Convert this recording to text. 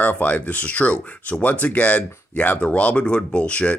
Verify if this is true. So once again, you have the Robinhood bullshit.